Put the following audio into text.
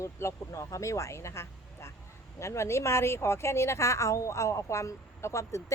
เราขุดหน่อเขาไม่ไหวนะคะจ้ะงั้นวันนี้มารีขอแค่นี้นะคะ เอาความตื่นเต้น